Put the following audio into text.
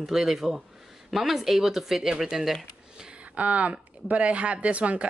Completely full. Mama is able to fit everything there. But I have this one.